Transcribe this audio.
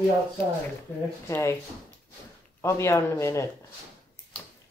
Be outside, okay? Okay. I'll be out in a minute.